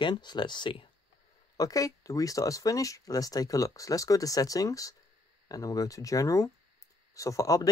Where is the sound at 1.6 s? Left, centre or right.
Left.